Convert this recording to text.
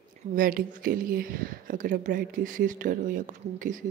Weddings के लिए, अगर आप ब्राइड की सिस्टर हो या ग्रूम की।